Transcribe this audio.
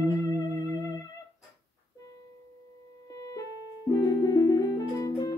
(no speech)